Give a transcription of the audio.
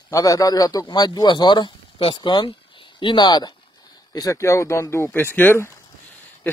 Na verdade eu já tô com mais de 2 horas pescando e nada. Esse aqui é o dono do pesqueiro.